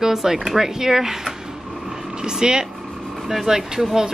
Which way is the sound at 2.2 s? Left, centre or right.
Right.